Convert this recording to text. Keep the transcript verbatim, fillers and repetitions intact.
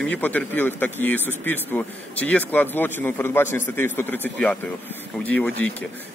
Сім'ї потерпілих, так і суспільству. Чи є склад злочину, передбачений статтею сто тридцять п'ятою у дії водійки?